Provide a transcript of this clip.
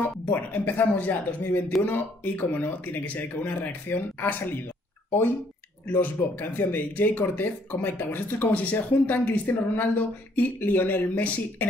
Bueno, empezamos ya 2021 y como no, tiene que ser que una reacción ha salido hoy Los Bo, canción de Jhay Cortez con Myke Towers. Esto es como si se juntan Cristiano Ronaldo y Lionel Messi en